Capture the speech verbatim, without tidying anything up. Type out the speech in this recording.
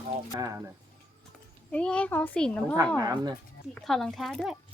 อ่าเนี่ย นี่ไงหอศิลป์นะพ่อ ตรงถังน้ำเนี่ย ถอดรองเท้าด้วย